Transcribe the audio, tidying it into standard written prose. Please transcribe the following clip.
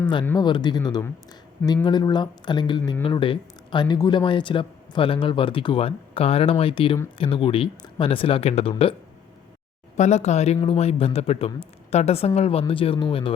നന്മ വർദ്ധിക്കുന്നതും നിങ്ങളിലുള്ള അല്ലെങ്കിൽ നിങ്ങളുടെ അനുകൂലമായ ചില ഫലങ്ങൾ വർദ്ധിക്കുവാൻ കാരണമായി തീരും എന്നുകൂടി മനസ്സിലാക്കേണ്ടതുണ്ട്. പല കാര്യങ്ങളുമായി ബന്ധപ്പെട്ടും തടസ്സങ്ങൾ വന്നു ചേർന്നു എന്ന്.